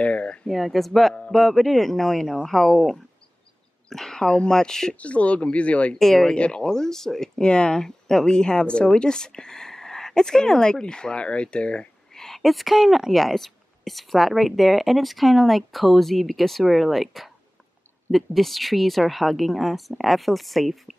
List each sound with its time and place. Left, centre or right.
0.0 s speech: left
0.5 s speech: centre
3.9 s speech: centre
4.9 s speech: left
5.9 s speech: centre
6.2 s speech: left
7.4 s speech: left
12.1 s a sound: centre
12.4 s speech: centre
13.1 s speech: centre